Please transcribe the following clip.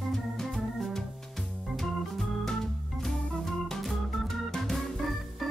(no speech)